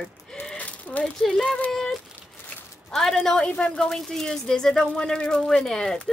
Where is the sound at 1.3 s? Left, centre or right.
Centre.